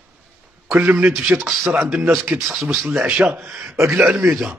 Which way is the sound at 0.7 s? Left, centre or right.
Right.